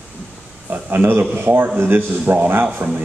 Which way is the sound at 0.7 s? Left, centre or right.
Right.